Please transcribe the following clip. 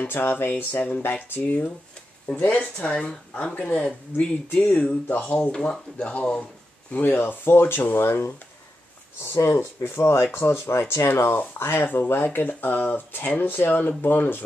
1287 back to you. And this time I'm gonna redo the whole Wheel of Fortune one. Since before I close my channel, I have a record of 10-0 in the bonus.